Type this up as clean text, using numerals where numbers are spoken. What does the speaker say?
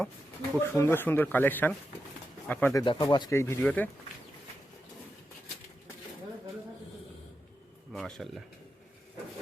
খুব সুন্দর সুন্দর কালেকশান আপনাদের দেখাবো আজকে এই ভিডিওতে। মাশাআল্লাহ।